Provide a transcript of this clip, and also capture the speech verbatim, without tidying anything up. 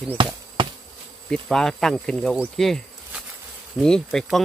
ทีนี้ก็ ปิดฝาตั้งขึ้นก็โอเค หนีไปกล้อง